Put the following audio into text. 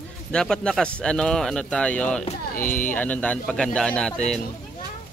Dapat nakas ano tayo, paghandaan natin.